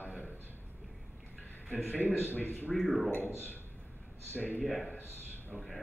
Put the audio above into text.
of it? And famously, 3-year-olds say yes, okay?